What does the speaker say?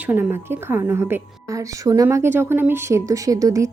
সোনামাকে খাওয়ানো হবে। আর সোনামাকে যখন আমি সেদ্ধ সেদ্ধ দিচ্ছি।